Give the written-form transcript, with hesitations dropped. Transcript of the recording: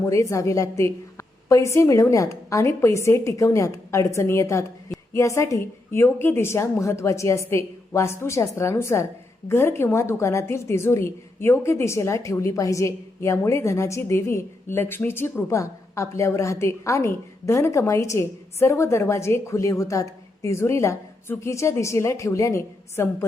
सामोरे जावे लागते. पैसे मिळवण्यात आणि पैसे टिकवण्यात अडचणी येतात. यासाठी योग्य दिशा महत्त्वाची असते. वास्तुशास्त्रानुसार घर किंवा दुकानातील तिजोरी योग्य दिशेला ठेवली पाहिजे. यामुळे धनाची देवी लक्ष्मीची कृपा आपल्यावर राहते आणि धन कमाईचे सर्व दरवाजे खुले होतात. तिजोरीला चुकीच्या दिशेला ठेवल्याने संपत्ती.